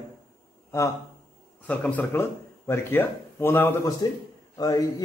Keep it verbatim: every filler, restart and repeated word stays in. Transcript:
ആ സർക്കം സർക്കിൾ വരയ്ക്കുക. മൂന്നാമത്തെ ക്വസ്റ്റ്യൻ.